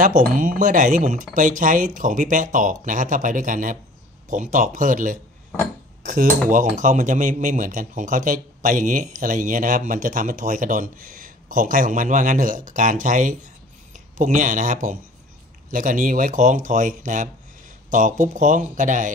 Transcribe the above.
ถ้าผมเมื่อใดที่ผมไปใช้ของพี่แป๊ะตอกนะครับ ถ้าไปด้วยกันนะครับ ผมตอกเพิดเลย คือหัวของเขามันจะไม่เหมือนกัน ของเขาจะไปอย่างนี้อะไรอย่างเงี้ยนะครับ มันจะทำให้ทอยกระดอน ของใครของมันว่างั้นเถอะการใช้ พวกเนี้ยนะครับผม แล้วก็นี้ไว้คล้องทอยนะครับ ตอกปุ๊บคล้องก็ได้